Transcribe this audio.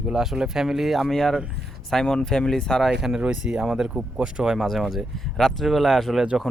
এগুলো আসলে ফ্যামিলি, আমি আর সাইমন ফ্যামিলি ছাড়া এখানে রয়েছি, আমাদের খুব কষ্ট হয় মাঝে মাঝে রাত্রিবেলায় আসলে যখন।